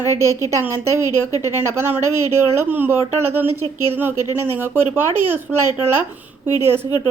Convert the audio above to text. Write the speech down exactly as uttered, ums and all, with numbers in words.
റെഡിയാക്കിയിട്ട് അങ്ങനത്തെ വീഡിയോ ഒക്കെ ഇട്ടിട്ടുണ്ട്. അപ്പോൾ നമ്മുടെ വീഡിയോകൾ മുമ്പോട്ടുള്ളതൊന്ന് ചെക്ക് ചെയ്ത് നോക്കിയിട്ടുണ്ടെങ്കിൽ നിങ്ങൾക്ക് ഒരുപാട് യൂസ്ഫുൾ ആയിട്ടുള്ള വീഡിയോസ് കിട്ടും.